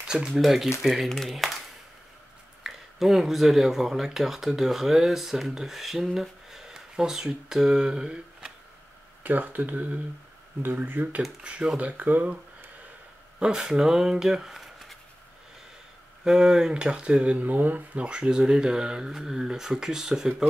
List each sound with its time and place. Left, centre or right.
0.3 s speech: centre
1.0 s speech: centre
2.6 s speech: centre
9.2 s speech: right
11.4 s speech: right
13.4 s speech: centre
16.3 s speech: centre